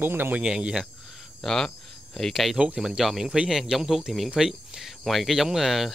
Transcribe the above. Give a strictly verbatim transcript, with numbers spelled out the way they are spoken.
Bốn năm mươi ngàn gì hả. Đó, thì cây thuốc thì mình cho miễn phí ha, giống thuốc thì miễn phí. Ngoài cái giống.